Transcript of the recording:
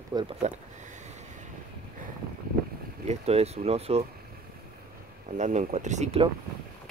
Poder pasar. Y esto es un oso andando en cuatriciclo.